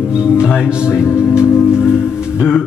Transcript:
I ain't seen it. Do.